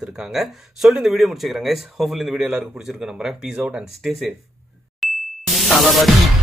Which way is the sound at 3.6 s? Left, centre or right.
Right.